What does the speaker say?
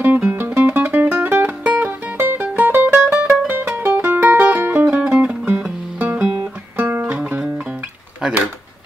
Hi there.